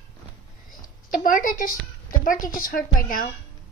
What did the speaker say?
The birthday just hurt right now.